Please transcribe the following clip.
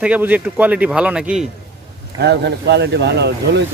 থেকে বুঝি একটু কোয়ালিটি ভালো নাকি? হ্যাঁ, ওখানে কোয়ালিটি ভালো, ঝোলই।